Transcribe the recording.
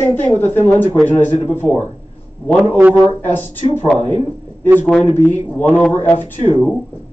Same thing with the thin lens equation as I did before. 1 over S2 prime is going to be 1 over F2.